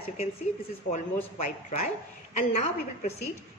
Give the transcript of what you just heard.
As you can see, this is almost quite dry, and now we will proceed.